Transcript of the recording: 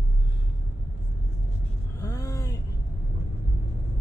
はい。